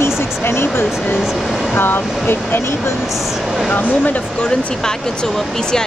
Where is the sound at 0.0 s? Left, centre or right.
Left.